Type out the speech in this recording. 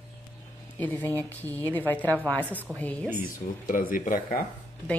Ele vem aqui, ele vai travar essas correias. Isso, vou trazer pra cá. Bem.